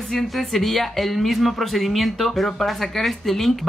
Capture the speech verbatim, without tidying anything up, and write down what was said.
Siguiente sería el mismo procedimiento, pero para sacar este link.